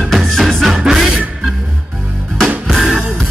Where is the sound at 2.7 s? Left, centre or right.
Centre.